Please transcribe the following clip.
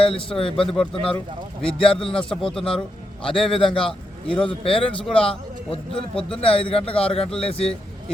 ఇబ్బంది పడుతున్నారు, విద్యార్థులు నష్టపోతున్నారు. అదేవిధంగా ఈరోజు పేరెంట్స్ కూడా పొద్దున్నే 5 గంటలకు 6 గంటలు లేచి.